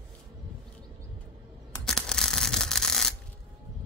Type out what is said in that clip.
(no speech)